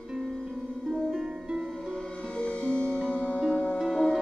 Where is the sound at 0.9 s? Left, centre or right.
Centre.